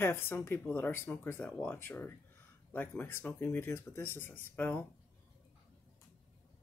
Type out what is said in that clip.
I have some people that are smokers that watch or like my smoking videos, but this is a spell.